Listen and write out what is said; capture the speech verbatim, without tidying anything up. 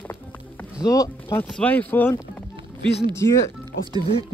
So, Part zwei von Wir sind hier auf der Wildnis.